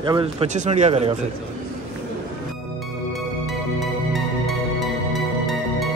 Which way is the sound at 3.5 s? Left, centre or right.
Centre.